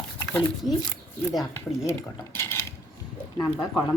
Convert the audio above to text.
புளிக்கு இது அப்படியே இருக்கட்டும். நம்ம குழம்பு.